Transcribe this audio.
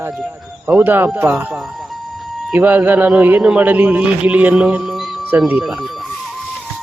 ಹೌದಾ ಅಪ್ಪ, ಇವಾಗ ನಾನು ಏನು ಮಾಡಲಿ ಈ ಗಿಳಿಯನ್ನು? ಸಂದೀಪ.